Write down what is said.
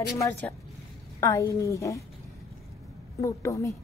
हरी मिर्च आई नहीं है बूटों में।